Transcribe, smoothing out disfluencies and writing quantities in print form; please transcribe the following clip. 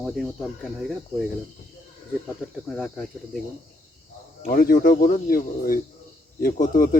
আমাদের মতো অজ্ঞান হয়ে গেল, পড়ে গেল। যে পাথরটা ওখানে রাখা আছে ওটা দেখুন। মহারাজ ওটাও বলুন যে ওই ইয়ে করতে করতে।